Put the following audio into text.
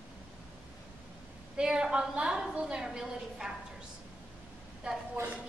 There are a lot of vulnerability factors that force